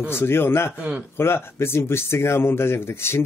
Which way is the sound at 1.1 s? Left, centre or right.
Left.